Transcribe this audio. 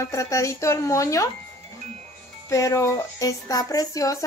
Maltratadito el moño, pero está preciosa.